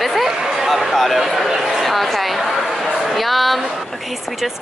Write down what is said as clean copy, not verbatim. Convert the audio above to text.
Is it? Avocado. Okay. Yum. We just